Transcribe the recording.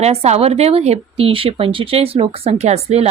सावरदेव हे 345 लोकसंख्या असलेला.